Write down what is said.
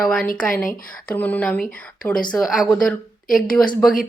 आणि काय नाही. तर म्हणून आम्ही थोडंसं अगोदर एक दिवस बघितलं.